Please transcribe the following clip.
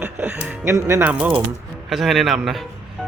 งั้นแนะนำครับผม ถ้าจะให้แนะนำนะ